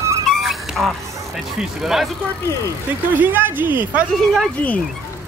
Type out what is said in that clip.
Nossa, é difícil, galera. Faz o corpinho. Tem que ter um gingadinho. Faz o gingadinho.